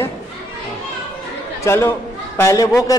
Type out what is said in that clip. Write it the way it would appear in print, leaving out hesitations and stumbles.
चलो पहले वो।